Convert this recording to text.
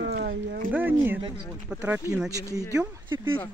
Да нет. По тропиночке идем теперь.